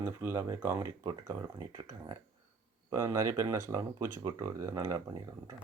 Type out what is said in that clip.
வந்து ஃபுல்லாகவே காங்கிரீட் போட்டு கவர் பண்ணிகிட்ருக்காங்க. இப்போ நிறைய பேர் என்ன சொல்லுவாங்கன்னா, பூச்சி போட்டு வருது, நல்லா பண்ணிடுன்றாங்க.